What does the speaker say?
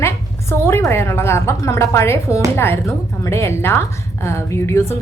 Sorry പറയാനുള്ള കാരണം നമ്മുടെ പഴയ ഫോണിലായിരുന്നു നമ്മുടെ എല്ലാ വീഡിയോസും.